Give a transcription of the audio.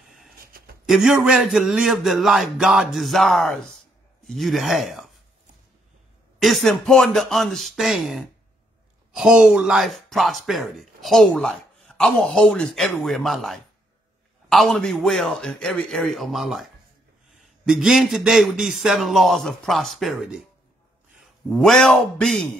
If you're ready to live the life God desires you to have, it's important to understand whole life prosperity. Whole life. I want wholeness everywhere in my life. I want to be well in every area of my life. Begin today with these 7 laws of prosperity. Well-being.